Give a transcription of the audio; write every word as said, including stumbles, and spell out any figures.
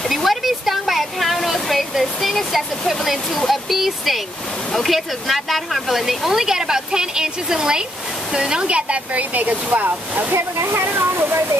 If you were to be stung by a cownose ray, their sting is just equivalent to a bee sting. Okay, so it's not that harmful, and they only get about ten inches in length, so they don't get that very big as well. Okay, we're gonna head it on over. They